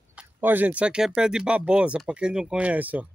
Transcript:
Ó, gente, isso aqui é pé de babosa, pra quem não conhece, ó.